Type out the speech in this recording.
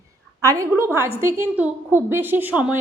আর এগুলো ভাজতে কিন্তু খুব বেশি সময়।